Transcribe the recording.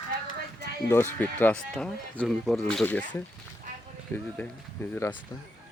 10 fit রাস্তা জমি পর্যন্ত গেছে। এই যে দেখেন, এই যে রাস্তা।